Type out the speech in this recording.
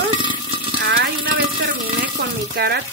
Ay, una vez terminé con mi cara.